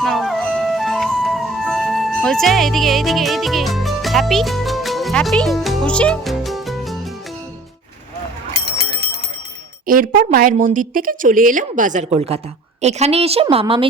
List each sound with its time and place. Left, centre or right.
0.0 s music: centre
9.8 s a woman's voice: right